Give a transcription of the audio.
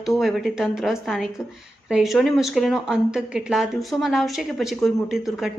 વહીવટીતંત્ર સ્થાનિક રહીશોની મુશ્કેલીનો અંત કેટલા દિવસોમાં લાવશે કે પછી કોઈ મોટી દુર્ઘટના?